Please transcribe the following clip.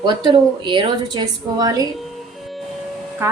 ఒత్తులు ఏ రోజు చేసుకోవాలి?